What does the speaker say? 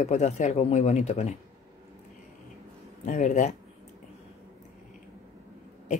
Puedo hacer algo muy bonito con él. La verdad es